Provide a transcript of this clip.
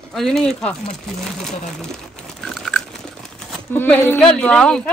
अलीना ये खा। मट्ठी नहीं दो तरह की। मैंने कहा, अलीना ये खा।